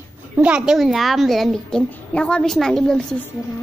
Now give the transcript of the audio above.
Enggak, dia belum bikin. Ini aku habis mandi belum sisiran.